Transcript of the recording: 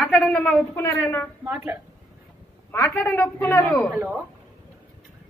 మాట్లాడండి అమ్మా, ఒప్పుకున్నారైనా? మాట్లాడండి, ఒప్పుకున్నారు. హలో.